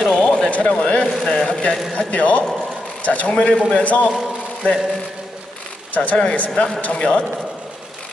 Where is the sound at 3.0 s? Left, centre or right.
Left.